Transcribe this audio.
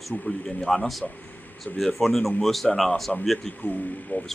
Superligaen i Randers, så vi havde fundet nogle modstandere, som virkelig kunne, hvor vi.